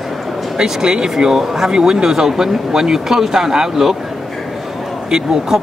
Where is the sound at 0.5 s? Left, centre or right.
Right.